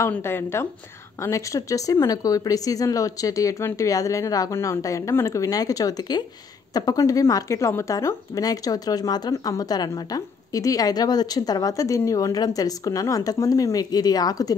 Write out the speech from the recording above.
ఉంటాయంట. నెక్స్ట్ వచ్చేసి మనకు ఇప్పుడు ఈ సీజన్లో వచ్చేటి ఎటువంటి వ్యాధులైనా రాకుండా ఉంటాయంట. మనకు వినాయక చవితికి తప్పకుండా ఇవి మార్కెట్లో అమ్ముతారు. వినాయక చవితి రోజు మాత్రం అమ్ముతారనమాట. ఇది హైదరాబాద్ వచ్చిన తర్వాత దీన్ని వండడం తెలుసుకున్నాను. అంతకుముందు మేము ఇది ఆకు.